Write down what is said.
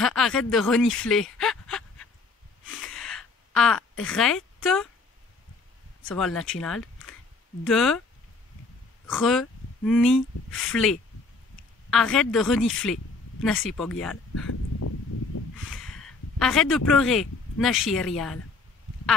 Arrête de renifler. Arrête, szóval ne csináld, de renifler. Arrête de renifler. Ne szipogjál. Arrête de pleurer. Ne sírjál.